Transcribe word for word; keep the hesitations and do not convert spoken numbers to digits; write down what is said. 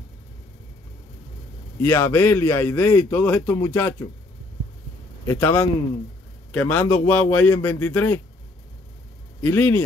Y Abel y Aide y todos estos muchachos estaban quemando guagua ahí en veintitrés y línea.